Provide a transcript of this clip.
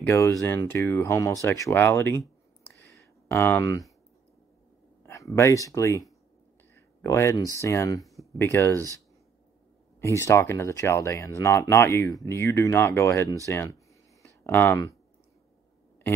Goes into homosexuality. Basically, go ahead and sin because he's talking to the Chaldeans, not you. You do not go ahead and sin.